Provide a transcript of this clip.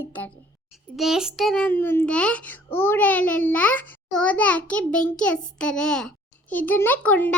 ದೇವಸ್ಥಾನದ ಮುಂದೆ ಊರಲ್ಲೆಲ್ಲ ಸೋದೆ ಹಾಕಿ ಬೆಂಕಿ ಹಚ್ತಾರೆ. ಇದನ್ನೇ ಕೊಂಡ.